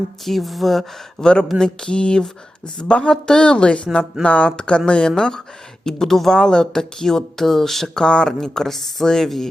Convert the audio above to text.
Виробників збагатились на тканинах і будували отакі от шикарні, красиві.